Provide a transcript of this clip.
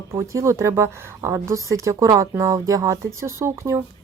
По тілу треба досить акуратно вдягати цю сукню.